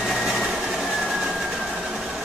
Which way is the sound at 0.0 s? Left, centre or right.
Centre.